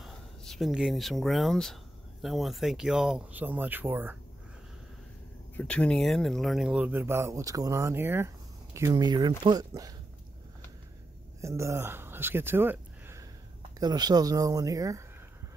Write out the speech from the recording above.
It's been gaining some grounds, and I want to thank you all so much for tuning in and learning a little bit about what's going on here, giving me your input, and let's get to it. Got ourselves another one here.